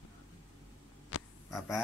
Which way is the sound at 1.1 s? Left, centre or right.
Left.